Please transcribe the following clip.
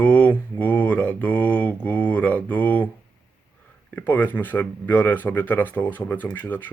Dół, góra, dół, góra, dół. I powiedzmy sobie, biorę sobie teraz tą osobę, co mi się zatrzyma.